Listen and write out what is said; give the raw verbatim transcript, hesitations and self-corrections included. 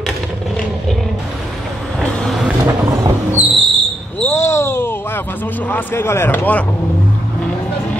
Uou! Vai fazer um churrasco aí, galera, bora!